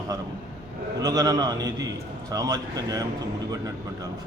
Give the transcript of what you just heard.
కులగణన అనేది సామాజిక న్యాయంతో ముడిపడినటువంటి అంశం.